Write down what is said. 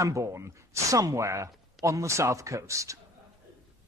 Lambourn, somewhere on the south coast.